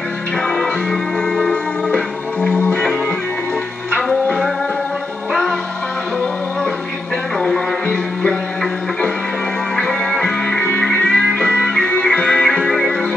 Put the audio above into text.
I'm gonna bow my heart, get down on my knees and cry.